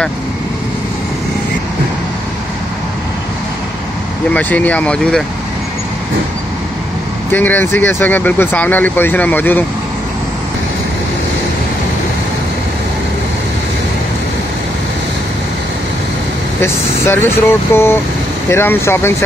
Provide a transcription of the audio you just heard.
ये मशीन यहाँ मौजूद है। किंग रेंसी के इस वक्त मैं बिल्कुल सामने वाली पोजीशन में मौजूद हूँ। इस सर्विस रोड को हिरम शॉपिंग।